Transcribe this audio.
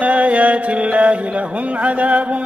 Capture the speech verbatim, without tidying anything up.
آيات الله لهم عذاب.